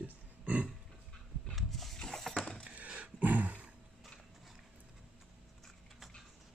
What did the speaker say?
Yes.